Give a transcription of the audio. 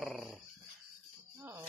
Oo.